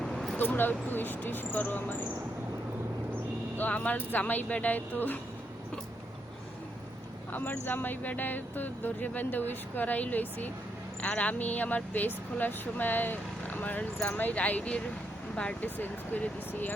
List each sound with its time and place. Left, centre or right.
0.0 s a sound: centre
0.3 s speech: left
3.6 s speech: centre
7.3 s speech: left